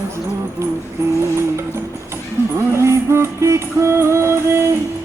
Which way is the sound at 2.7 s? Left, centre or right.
Right.